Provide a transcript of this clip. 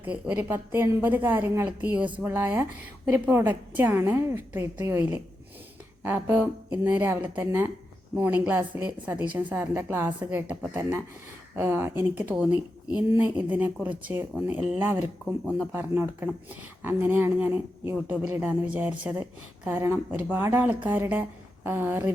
ഒരു 10-80 കാര്യങ്ങൾക്ക് യൂസ്ഫുള്ളായ ഒരു പ്രൊഡക്റ്റാണ് tea tree oil. അപ്പോൾ ഇന്ന് രാവിലെ തന്നെ മോർണിംഗ് ക്ലാസ്സിൽ സതീശൻ സാറിന്റെ ക്ലാസ് കേട്ടപ്പോൾ തന്നെ എനിക്ക് തോന്നി ഇന്ന് ഇതിനെക്കുറിച്ച് ഒന്ന് എല്ലാവർക്കും ഒന്ന് പറഞ്ഞു കൊടുക്കണം. അങ്ങനെയാണ് ഞാൻ യൂട്യൂബിലിടാമെന്ന് വിചാരിച്ചത്. കാരണം ഒരുപാട് ആൾക്കാരുടെ